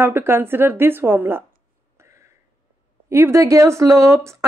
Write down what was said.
Have to consider this formula. If they give slopes